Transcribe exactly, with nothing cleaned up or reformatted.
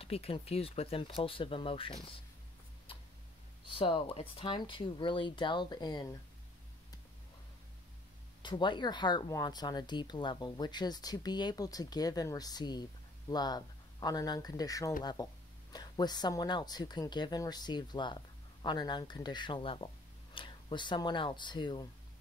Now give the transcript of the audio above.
To be confused with impulsive emotions. So it's time to really delve in to what your heart wants on a deep level, which is to be able to give and receive love on an unconditional level with someone else who can give and receive love on an unconditional level, with someone else who